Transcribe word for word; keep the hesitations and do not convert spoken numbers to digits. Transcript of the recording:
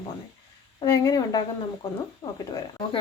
പോകുന്നത്. അതെങ്ങനെ ഉണ്ടാക്കുന്ന നമുക്കൊന്ന് നോക്കിയിട്ട് വരാം. നമുക്ക്.